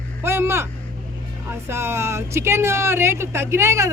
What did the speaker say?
ఓయమ్మ, chicken rate తగ్గినాయి కదా.